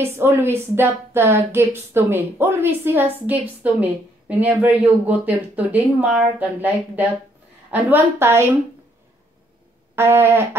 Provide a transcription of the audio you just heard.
Always that gifts to me. Always he has gifts to me. Whenever you go to Denmark and like that. And one time, I